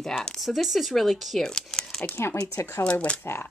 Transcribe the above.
That. So this is really cute. I can't wait to color with that.